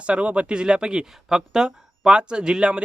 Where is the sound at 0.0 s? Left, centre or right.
Right.